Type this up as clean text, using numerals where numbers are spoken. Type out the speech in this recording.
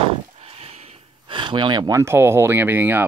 We only have one pole holding everything up.